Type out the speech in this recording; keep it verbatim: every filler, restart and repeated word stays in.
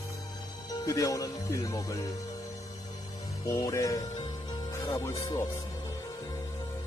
그대 오는 길목을 오래 바라볼 수 없으므로.